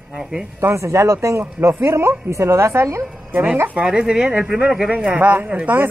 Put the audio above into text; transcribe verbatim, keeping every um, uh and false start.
Ah, okay. Entonces ya lo tengo. Lo firmo y se lo das a alguien que Me venga. Parece bien, el primero que venga. Va, que venga. Entonces.